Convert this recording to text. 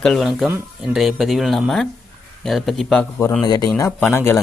மக்கள் வணக்கம். இன்றைய பதிவில் நம்ம எதை பற்றி பார்க்க போகிறோம்னு கேட்டிங்கன்னா, பனங்கிழங்கு.